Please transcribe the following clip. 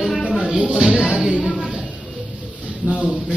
ಭಗವಂತನ ರೂಪಗಳೇ ಹಾಗೆ ಇದೆ. ನಾವು.